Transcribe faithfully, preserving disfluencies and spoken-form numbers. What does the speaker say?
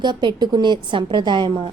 పెట్టుకునే సంప్రదాయమా?